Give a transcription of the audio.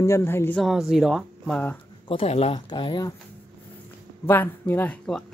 Nhân hay lý do gì đó mà có thể là cái van như này các bạn.